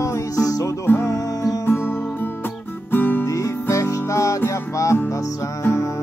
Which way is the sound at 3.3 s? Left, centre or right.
Left.